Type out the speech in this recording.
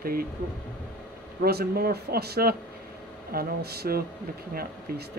The Rosenmuller fossa, and also looking at the